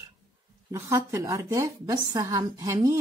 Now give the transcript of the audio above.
لخط الأرداف، بس هميل.